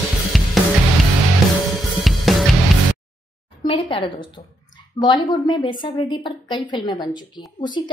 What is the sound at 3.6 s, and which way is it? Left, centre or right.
A woman's voice, left.